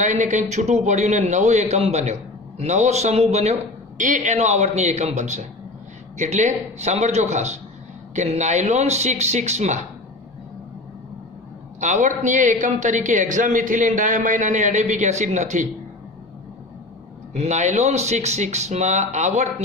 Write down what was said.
કંઈક છૂટું પડ્યું ને નવો એકમ બન્યો, નવો સમૂહ બન્યો, એ એનો આવર્તનીય એકમ બનશે. એટલે સાંભળજો ખાસ કે નાયલોન 6,6માં આવર્તનીય એકમ તરીકે હેક્ઝામિથિલિન ડાયમાઇન અને એડિપિક એસિડ નથી. નાયલોન 6,6માં આવર્તનીય